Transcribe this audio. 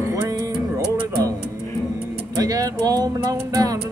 Queen, roll it on. Take that woman on down.